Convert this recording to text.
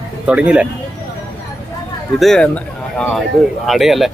തുടങ്ങിയില്ലേ? ഇത് ഇത് അടയല്ലേ?